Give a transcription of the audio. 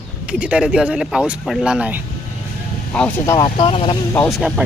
कितीतरी दिवस झाले पाऊस पडला नाही. पावसाचं वातावरण झालं पण पाऊस काय पडला.